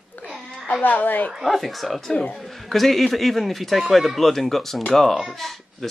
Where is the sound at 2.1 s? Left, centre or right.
Centre.